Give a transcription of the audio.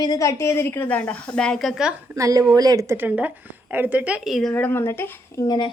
ഇത് കട്ട് ചെയ്തിരിക്കുന്നതാണ്ടോ, ബാക്കൊക്കെ നല്ലപോലെ എടുത്തിട്ടുണ്ട്. എടുത്തിട്ട് ഇതിവിടെ വന്നിട്ട് ഇങ്ങനെ.